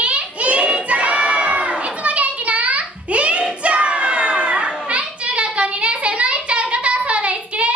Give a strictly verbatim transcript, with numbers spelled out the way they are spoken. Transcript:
いっちゃん。いつも元気ないっちゃん。はい、中学校にねん生のいっちゃんことそうだいつきです。